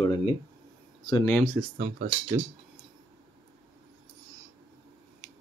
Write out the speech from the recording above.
చూడండి. So names ఇస్తాం first.